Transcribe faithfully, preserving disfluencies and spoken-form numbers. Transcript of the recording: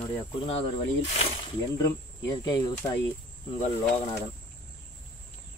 என்னுடைய குருநாதர் வழியில் என்றும் இயற்கை விவசாயி உங்கள் லோகநாதன்.